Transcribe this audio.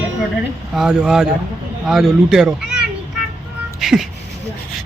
આ જો, આ જો, આ જો લૂંટેરો.